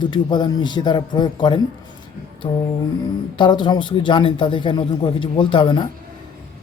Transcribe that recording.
দুটি উপাদান মিশিয়ে তারা প্রয়োগ করেন। তো তারা তো সমস্ত কিছু জানেন, তাদেরকে আর নতুন করে কিছু বলতে হবে না।